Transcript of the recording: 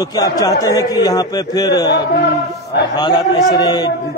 तो क्या आप चाहते हैं कि यहाँ पे फिर हालात ऐसे रहे?